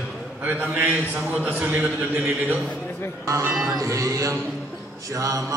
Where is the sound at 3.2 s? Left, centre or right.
Right.